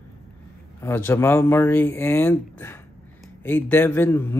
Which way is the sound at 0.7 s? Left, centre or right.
Centre.